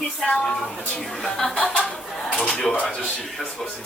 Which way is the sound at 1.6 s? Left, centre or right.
Centre.